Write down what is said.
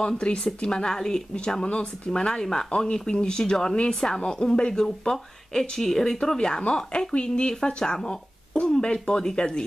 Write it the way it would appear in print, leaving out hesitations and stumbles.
Incontri settimanali, diciamo non settimanali, ma ogni 15 giorni siamo un bel gruppo e ci ritroviamo e quindi facciamo un bel po' di casino.